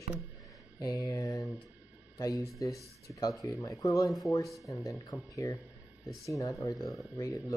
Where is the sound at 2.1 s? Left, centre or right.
Left.